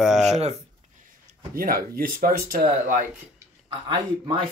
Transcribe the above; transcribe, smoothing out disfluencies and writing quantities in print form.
You should have, you know, you're supposed to, like, my